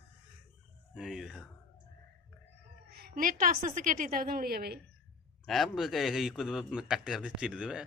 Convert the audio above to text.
এই দেখো। নেটটা আস্তে আস্তে কেটে দিতে হবে, উড়ে যাবে। হ্যাঁ, এই করে দেবে, কাটতে কাটতে চিড়ে দেবে।